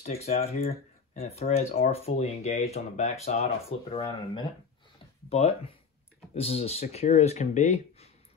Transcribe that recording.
Sticks out here, and the threads are fully engaged on the back side. I'll flip it around in a minute, but this is as secure as can be.